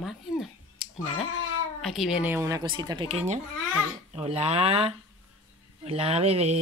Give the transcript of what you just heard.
Haciendo. Nada, aquí viene una cosita pequeña. Hola, hola bebé.